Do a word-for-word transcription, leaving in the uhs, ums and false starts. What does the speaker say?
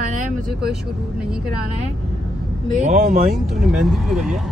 है, मुझे कोई शूट वूट नहीं कराना है। वाह माइन, तुमने मेहंदी भी लगाई है।